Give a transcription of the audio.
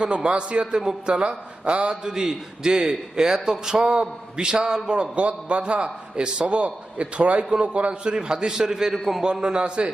এখনো মাসিয়াতে মুবতালা। আর যদি যে এত সব বিশাল বড় গদ বাঁধা এ সবক, এ থোড়াই কোনো কোরআন শরীফ হাদিস শরীফ এরকম বর্ণনা আছে?